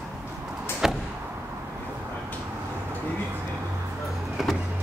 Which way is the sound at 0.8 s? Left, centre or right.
Centre.